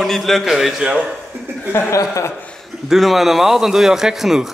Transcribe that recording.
Niet lukken, weet je wel. Doe nou maar normaal, dan doe je al gek genoeg.